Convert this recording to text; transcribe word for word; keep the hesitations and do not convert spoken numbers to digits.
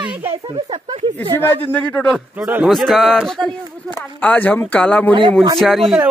इसी में जिंदगी टोटल। नमस्कार, आज हम काला मुनि मुनस्यारी।